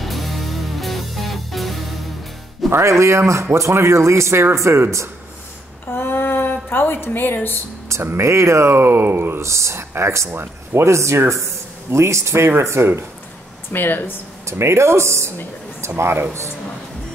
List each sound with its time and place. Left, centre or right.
0.0 s music: centre
2.7 s speech: right
5.9 s a sound: left
7.9 s speech: right
8.7 s speech: right
9.4 s speech: right
10.3 s speech: right
10.8 s speech: right
12.6 s speech: right
13.7 s speech: left
14.4 s speech: right